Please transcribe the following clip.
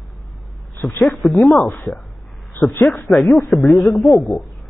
Чтобы человек поднимался, чтобы человек становился ближе к Богу.